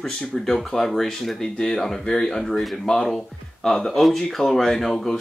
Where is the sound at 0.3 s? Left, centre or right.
Centre.